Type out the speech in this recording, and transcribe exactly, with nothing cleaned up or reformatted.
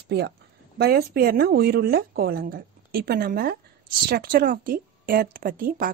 Sphere. பயோஸ்பியர்னா உயிருள்ள கோளங்கள். இப்போ நம்ம structure of the earth பற்றி பார்க்க.